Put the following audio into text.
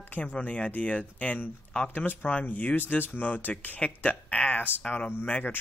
Came from the idea, and Optimus Prime used this mode to kick the ass out of Megatron.